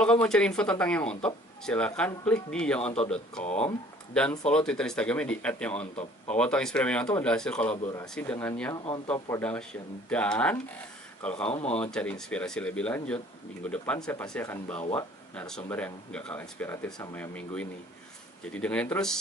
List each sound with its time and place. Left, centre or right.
0.0 s speech: centre
3.4 s speech: left
4.1 s speech: centre
8.7 s speech: left
9.1 s speech: centre